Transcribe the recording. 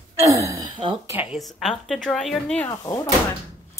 Okay, it's out the dryer now. Hold on.